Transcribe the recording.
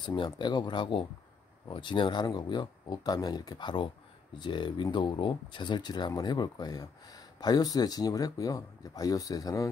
있으면 백업을 하고 진행을 하는 거고요. 없다면 이렇게 바로 이제 윈도우로 재설치를 한번 해볼 거예요. 바이오스에 진입을 했고요. 이제 바이오스에서는